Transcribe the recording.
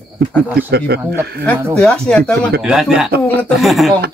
Aduh, Mantap. Eh, teas nya eta mah. Teas nya. Tutung eta mah.